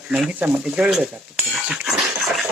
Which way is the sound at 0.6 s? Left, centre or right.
Centre.